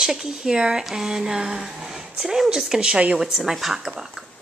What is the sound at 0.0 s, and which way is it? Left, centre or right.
Speech, centre.